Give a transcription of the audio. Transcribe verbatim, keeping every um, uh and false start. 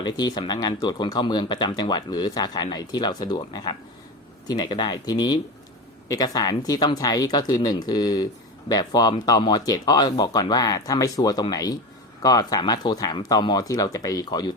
ได้ที่สำนักงานตรวจคนเข้าเมืองประจำจังหวัดหรือสาขาไหนที่เราสะดวกนะครับ ที่ไหนก็ได้ ทีนี้ เอกสารที่ต้องใช้ก็คือ หนึ่ง คือแบบฟอร์มตมเจ็ดอ้อบอกก่อนว่าถ้าไม่ชัวร์ตรงไหน ก็สามารถโทรถามตมที่เราจะไปขออยู่